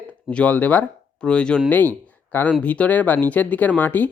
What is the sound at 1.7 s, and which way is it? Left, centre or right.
Speech, left.